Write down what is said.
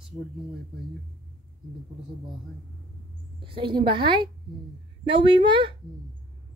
Password ng wifi niyo. Nandun pala sa bahay. Sa inyong bahay? Hmm. Nauwi mo? Hmm.